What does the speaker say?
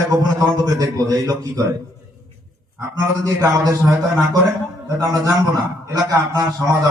গোপনে তদন্ত করে দেখবো যে এই লোক কি করে। আপনারা যদি এটা আমাদের সহায়তা না করেন তাহলে আমরা জানবো না। এলাকা আপনার, সমাজ।